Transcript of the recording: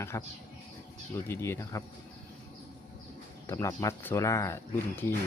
นะครับ ดูดีๆนะครับ สำหรับมัดโซล่ารุ่นที่